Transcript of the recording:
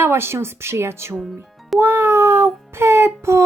Się z przyjaciółmi. Wow, Peppo!